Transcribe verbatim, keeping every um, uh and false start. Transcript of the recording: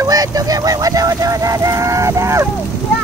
Wet, don't get wet, watch out, watch out, watch out, watch out.